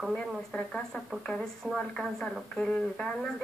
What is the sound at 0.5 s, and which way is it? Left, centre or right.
Speech, centre.